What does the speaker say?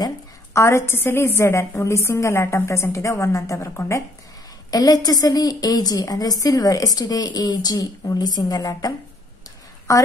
RHS ಅಲ್ಲಿ Zn, only single atom present ಇದೆ, 1 ಅಂತ ಬರ್ಕೊಂಡೆ. LHS ಅಲ್ಲಿ Ag ಅಂದ್ರೆ ಸಿಲ್ವರ್ ಎಷ್ಟಿದೆ? Ag, only single atom.